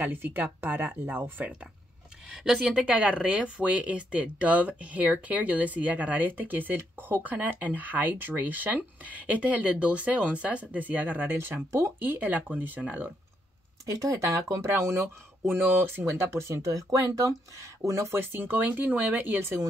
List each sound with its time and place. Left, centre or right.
0.0 s speech: right
2.3 s speech: centre
14.0 s speech: right
14.7 s speech: right
16.5 s speech: right
18.3 s speech: right